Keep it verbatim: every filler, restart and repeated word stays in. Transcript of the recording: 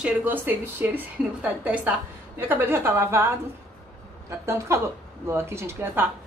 Cheiro, gostei do cheiro, tenho vontade de testar. Meu cabelo já tá lavado. Tá tanto calor aqui, gente, que já tá.